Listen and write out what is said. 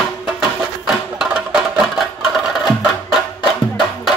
(no speech)